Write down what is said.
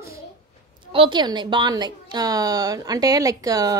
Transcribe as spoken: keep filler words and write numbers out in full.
Okay ఉన్నాయి, బాగున్నాయి. అంటే లైక్.